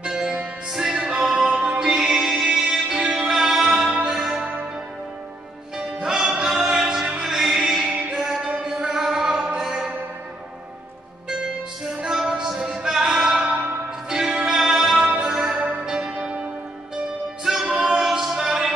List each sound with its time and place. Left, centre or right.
0.0 s music: centre
3.4 s music: centre
5.8 s music: centre
12.1 s music: centre
17.5 s music: centre
17.7 s a capella: centre
18.3 s music: centre